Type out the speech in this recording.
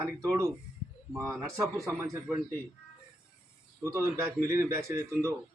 దానికి తోడు మా నర్సాపూర్ సంబంధించినటువంటి 2000 batch millennium batch ఏదైతుందో.